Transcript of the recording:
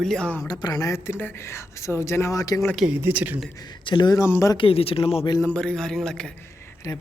അവിടെ പ്രണയത്തിന്റെ സൂചനാവാക്യങ്ങളൊക്കെ എഴുതി വെച്ചിട്ടുണ്ട്. ചിലർ നമ്പറൊക്കെ എഴുതി വെച്ചിട്ടുണ്ട്, മൊബൈൽ നമ്പർ കാര്യങ്ങളൊക്കെ.